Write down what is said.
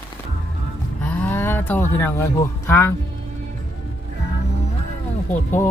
โทษพี่น้องเอ้ยผู้ทาง โหดโพ